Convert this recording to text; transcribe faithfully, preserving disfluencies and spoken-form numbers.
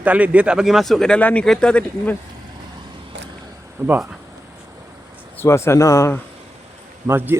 Tak boleh, dia tak bagi masuk ke dalam ni kereta tadi. Nampak? Suasana masjid.